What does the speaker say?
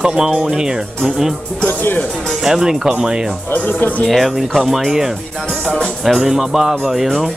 Cut my own hair. Who cut your hair? Evelyn cut my hair. Evelyn cut your hair? Yeah, Evelyn cut my hair. Evelyn my barber, you know.